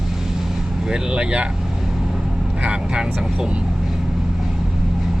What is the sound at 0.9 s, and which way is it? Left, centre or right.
Speech, centre.